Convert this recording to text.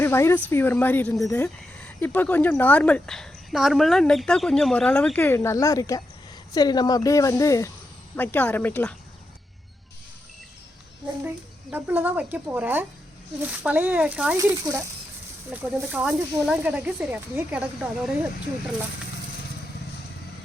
Virus fever மாதிரி இருந்தது. இப்போ கொஞ்சம் நார்மலாக இன்றைக்கி தான் கொஞ்சம் ஓரளவுக்கு நல்லா இருக்கேன். சரி, நம்ம அப்படியே வந்து வைக்க ஆரம்பிக்கலாம். இந்த டப்பில் தான் வைக்க போகிறேன். இது பழைய காய்கறி கூட இல்லை, கொஞ்சம் இந்த காஞ்ச பூலாம் கிடக்கு. சரி, அப்படியே கிடக்கட்டும், அதோடய வச்சு விட்டுறலாம்.